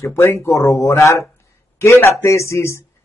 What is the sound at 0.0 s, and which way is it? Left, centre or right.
Speech, left.